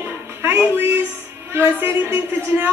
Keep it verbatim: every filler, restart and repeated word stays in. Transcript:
Hi, Elise. You want to say anything to Janelle?